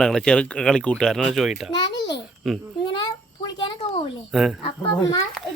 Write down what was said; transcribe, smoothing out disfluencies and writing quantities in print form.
ചെറു കളിക്കൂട്ടുകാരനാണ് ചോദിട്ടാ. ഞാനില്ലേ ഇങ്ങനെ കുളിക്കാനൊക്കെ പോവില്ലേ, അപ്പൊ അമ്മ.